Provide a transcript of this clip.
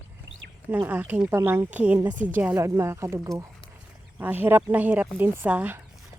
Ng aking pamangkin na si Jellard, mga kadugo. Hirap na hirap din sa